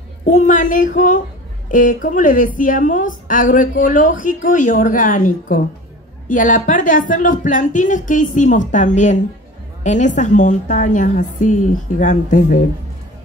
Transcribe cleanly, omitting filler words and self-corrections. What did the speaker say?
Un manejo, como le decíamos, agroecológico y orgánico. Y a la par de hacer los plantines, ¿qué hicimos también? En esas montañas así gigantes de...